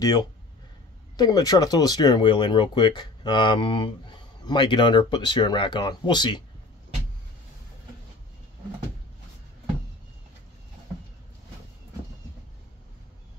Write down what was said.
Deal. I think I'm going to try to throw the steering wheel in real quick. Might get under, put the steering rack on. We'll see.